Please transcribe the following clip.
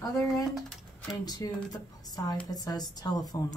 Other end into the side that says telephone.